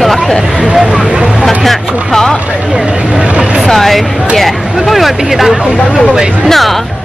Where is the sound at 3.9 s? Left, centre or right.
Centre.